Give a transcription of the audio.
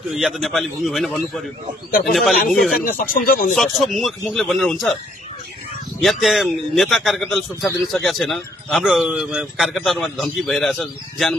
या त नेपाली भूमि होइन भन्नु पर्यो। नेपाली भूमि होइन सक्षम मुखले भनेर हुन्छ। यहाँ त्यहाँ नेता कार्यकर्ताले सुरक्षा दिन सकेका छैन। हाम्रो कार्यकर्ताहरूमा धम्की भइरहेछ, ज्यान।